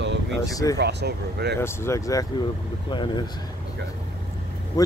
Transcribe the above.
So it means you can cross over over there. That's exactly what the plan is. Okay.